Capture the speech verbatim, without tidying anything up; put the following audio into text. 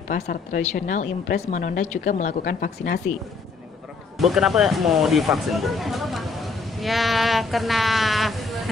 Pasar tradisional Inpres Manonda juga melakukan vaksinasi. Bu, kenapa mau divaksin, Bu? Ya, karena.